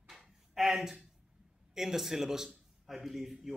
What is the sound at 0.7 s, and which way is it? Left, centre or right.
A man's voice, centre.